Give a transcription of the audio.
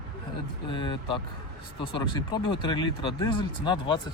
Так, 147 пробігу, 3 літра дизель, ціна 20.